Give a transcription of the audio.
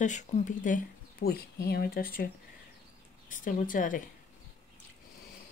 Și cu un pic de pui. Ia uitați ce steluțe are.